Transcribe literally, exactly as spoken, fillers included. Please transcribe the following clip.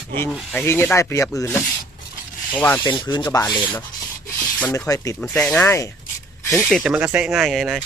หินไอหินเนี่ยได้เปรียบอื่นนะ เพราะว่ามันเป็นพื้นกระบะเลนเนาะ มันไม่ค่อยติดมันแซะง่าย ถึงติดแต่มันก็แซะง่ายไงนาย